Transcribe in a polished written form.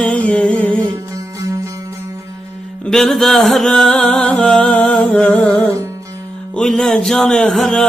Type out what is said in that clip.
Beni de hera, uyle canê hera.